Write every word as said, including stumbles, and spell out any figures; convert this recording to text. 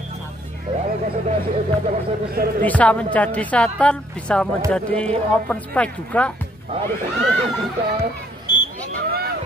Bisa menjadi setter, bisa menjadi open spike juga.